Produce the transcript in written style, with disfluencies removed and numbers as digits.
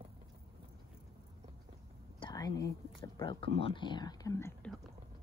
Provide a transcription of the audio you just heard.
Tiny, there's a broken one here I can lift up.